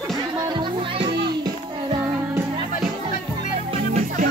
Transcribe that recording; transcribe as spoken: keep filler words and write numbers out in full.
Maruti.